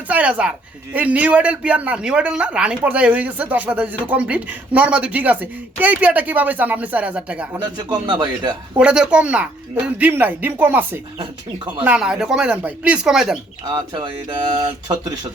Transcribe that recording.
4000। এই new idol peer না, new ideal না, রানিং পর্যায়ে হয়ে গেছে, 10 পাতা যেহেতু কমপ্লিট, নর্মালি ঠিক আছে। এই পিয়ারটা কিভাবে চান আপনি 4000 টাকা? ওটা হচ্ছে কম না ভাই, এটা। ওটাতে কম না, ডিম নাই, ডিম কম আছে। ডিম কম। না না, এটা কমাই দেন ভাই, প্লিজ কমাই দেন। আচ্ছা ভাই, এটা 3600।